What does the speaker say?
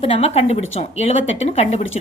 நம்ம கண்டுபிடிச்சோம், 78ன்னு கண்டுபிடிச்சிருக்கோம்.